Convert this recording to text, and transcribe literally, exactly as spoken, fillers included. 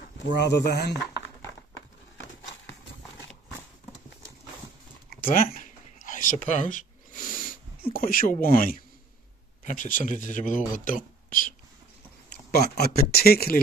rather than that, I suppose. I'm not quite sure why. Perhaps it's something to do with all the dots. But I particularly